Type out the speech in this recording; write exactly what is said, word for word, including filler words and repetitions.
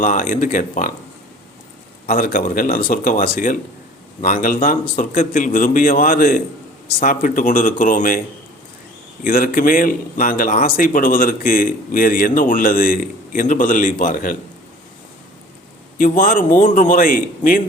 என்று கேட்பான். அதற்கு அவர்கள், அந்த சொர்க்கவாசிகள், நாங்கள்தான் சொர்க்கத்தில் விரும்பியவாறு சாப்பிட்டு கொண்டிருக்கிறோமே, இதற்கு மேல் நாங்கள் ஆசைப்படுவதற்கு வேறு என்ன உள்ளது என்று பதிலளிப்பார்கள். இவ்வாறு மூன்று முறை மீண்டும்.